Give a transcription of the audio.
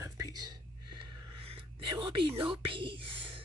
Have peace. There will be no peace.